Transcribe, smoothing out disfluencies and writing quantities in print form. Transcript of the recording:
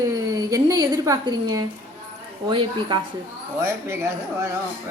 என்ன எதிர்பார்க்குறீங்க ஓஏபி காசு? ஓஏபி காசு வரும்.